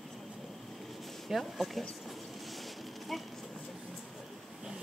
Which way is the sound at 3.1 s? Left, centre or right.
Centre.